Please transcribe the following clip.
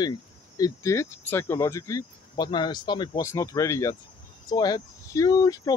It did psychologically, but my stomach was not ready yet. So I had huge problems.